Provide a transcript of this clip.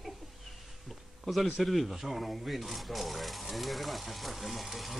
Cosa gli serviva? Sono un venditore e mi è rimasta qualche moto.